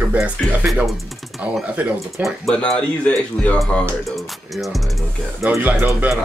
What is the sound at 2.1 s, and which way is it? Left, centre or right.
Music, centre.